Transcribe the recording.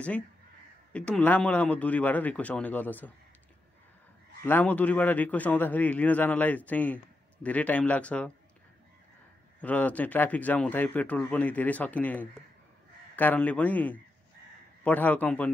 चाहिँ एकदम लामो लामो दूरीबाट रिक्वेस्ट आउने गर्दछ। लामो दूरीबाट रिक्वेस्ट आउँदाखेरि लिन जानलाई चाहिँ धेरै टाइम लाग्छ र चाहिँ ट्राफिक जाम हुँदाखेरि पेट्रोल पनि धेरै सकिने कारणले पनि पठाओ कम्पनी।